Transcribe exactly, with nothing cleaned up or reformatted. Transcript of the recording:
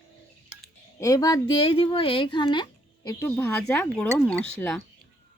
এবার দিয়ে দিব এইখানে একটু ভাজা গুঁড়ো মশলা।